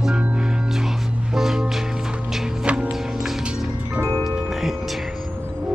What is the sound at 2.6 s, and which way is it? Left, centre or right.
Music, right.